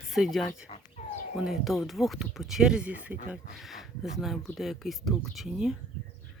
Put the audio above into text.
Сидять. Вони то вдвох, то по черзі сидять. Не знаю, буде якийсь толк чи ні.